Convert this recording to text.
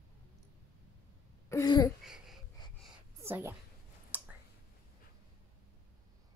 So yeah.